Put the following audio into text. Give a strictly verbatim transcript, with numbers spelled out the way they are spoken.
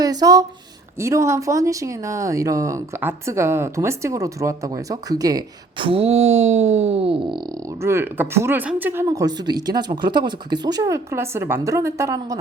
해서 이러한 furnishing이나 이런 그 art가 domestic으로 들어왔다고 해서 그게 부를 그러니까 부를 상징하는 걸 수도 있긴 하지만 그렇다고 해서 그게 social class를 만들어냈다라는 건.